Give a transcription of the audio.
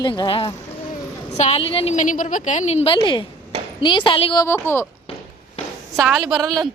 ಹಿಂಗ ಸಾಲಿನ ನಿಮ್ಮ ಮನೆಗೆ ಬರ್ಬೇಕ ನಿನ್ನ ಬಲ್ಲಿ? ನೀ ಸಾಲಿಗೆ ಹೋಗ್ಬೇಕು, ಸಾಲಿ ಬರಲ್ಲ.